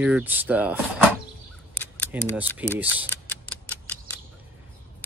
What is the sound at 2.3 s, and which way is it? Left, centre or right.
Speech, centre.